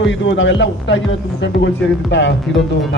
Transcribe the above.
ಇದು ನಾವೆಲ್ಲ ಒಟ್ಟಾಗಿ ಇವತ್ತು ಮುಖಂಡರುಗಳು ಸೇರಿದ್ರಿಂದ ಇದೊಂದು.